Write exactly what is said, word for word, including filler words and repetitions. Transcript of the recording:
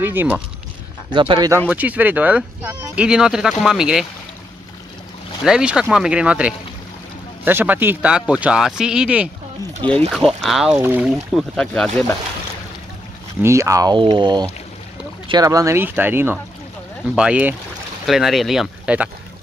Vidimo. Za prvi dan bo čisto v redu, jel? Idi notri, tako mami gre. Lej, viš, kako mami gre notri. Zdaj še pa ti tako počasi idi. Je rekel, au, tako ga zebe. Ni au. Včeraj bila nevihta edino. Baje. Kle naredi, Liam, daj tako.